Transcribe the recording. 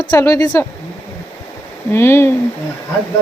चालू आहे तिचं. हात.